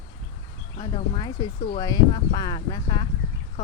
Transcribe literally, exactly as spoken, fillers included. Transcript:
เอาดอกไม้สวยๆมาฝากนะคะ